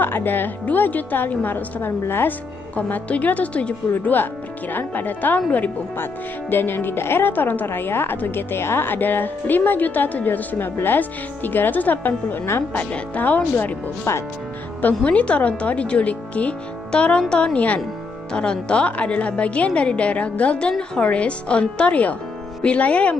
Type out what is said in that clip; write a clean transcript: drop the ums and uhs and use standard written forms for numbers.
Adalah 2.518.772 perkiraan pada tahun 2004, dan yang di daerah Toronto Raya atau GTA adalah 5.715.386 pada tahun 2004. Penghuni Toronto dijuluki Torontonian. Toronto adalah bagian dari daerah Golden Horseshoe, Ontario. Wilayah yang